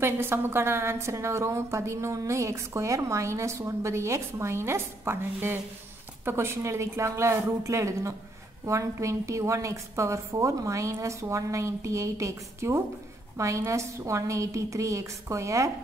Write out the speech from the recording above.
இப்போ இந்த சம்முக்கான ஆன்சர் என்ன வரும்? 11 X square minus 9 X minus 12. இப்போ கொஷின் எழுதிக்கலாங்களா? ரூட்டில் எழுதணும். 121 x power 4 minus 198 x cube minus 183 x square.